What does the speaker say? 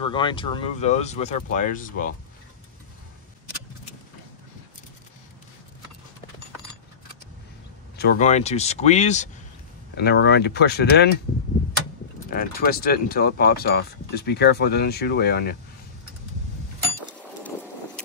We're going to remove those with our pliers as well. So we're going to squeeze, and then we're going to push it in and twist it until it pops off. Just be careful it doesn't shoot away on you.